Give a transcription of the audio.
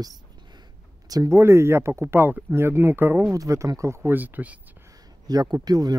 Тем более я покупал не одну корову в этом колхозе, то есть я купил в нем.